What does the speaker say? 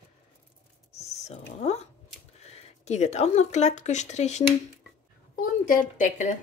So, die wird auch noch glatt gestrichen. Und der Deckel.